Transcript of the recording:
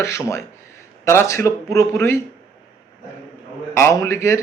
সময় তারা ছিল পুরোপুরি আওয়ামী লীগের।